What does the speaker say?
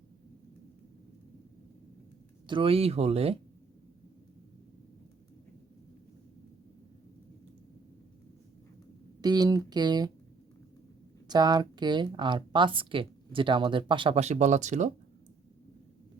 ত্রয়ী হলে 3কে, 4কে আর 5কে, যেটা আমাদের পাশাপাশি বলা ছিল।